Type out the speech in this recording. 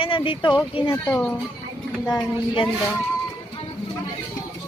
Nandito, okay na to. Ang daming ganda.